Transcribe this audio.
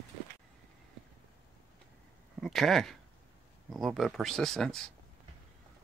Okay, a little bit of persistence.